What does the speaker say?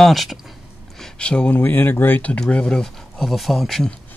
Constant. So when we integrate the derivative of a function,